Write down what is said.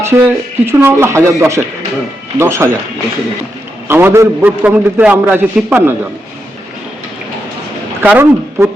আছে কিছু না হলে হাজার দশেক, 10,000। আমাদের বোর্ড কমিটিতে আমরা আছি 53 জন। কারণ।